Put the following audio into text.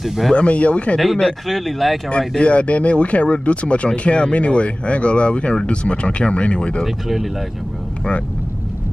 Bro. But, I mean, yeah, we can't do that. They clearly lacking right there. Yeah, then we can't really do too much on cam anyway. I ain't gonna lie, we can't really do too much on camera anyway, though. They clearly lacking, bro. Right.